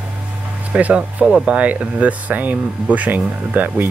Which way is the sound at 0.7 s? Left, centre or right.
Right.